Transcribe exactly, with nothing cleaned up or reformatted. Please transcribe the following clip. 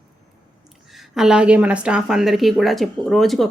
అలాగే మన స్టాఫ్ అందరికీ కూడా చెప్పు, రోజుకు.